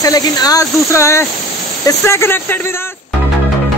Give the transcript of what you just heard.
लेकिन आज दूसरा है। Stay connected with us.